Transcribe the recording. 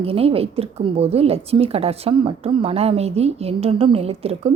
வைத்திருக்கும் போது லட்சுமி கடாட்சம் மற்றும் மன அமைதி என்றென்றும் நிலைத்திருக்கும்.